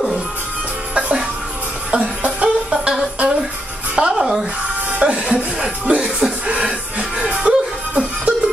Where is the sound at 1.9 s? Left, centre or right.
Right.